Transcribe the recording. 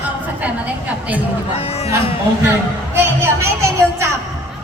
เอาแฟนๆมาเล่นกับเตนิวดีกว่า อ่ะโอเค เดี๋ยวให้เตนิวจับ